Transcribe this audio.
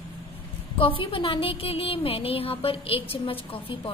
Coffee बनाने के लिए मैंने यहाँ पर 1 चम्मच कॉफ़ी पाउडर।